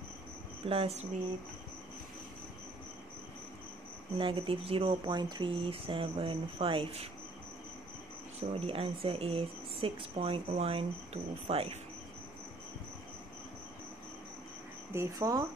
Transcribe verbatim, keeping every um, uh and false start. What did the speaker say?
plus with negative zero point three seven five. So the answer is six point one two five. Therefore,